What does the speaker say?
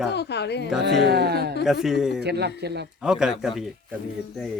โทรเข้าเลย กะสิ เคล็ดลับ เคล็ดลับ เอา กะสิได้